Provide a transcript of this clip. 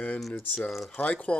And it's high quality.